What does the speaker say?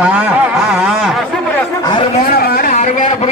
அருமையான மாடு, அருமையான.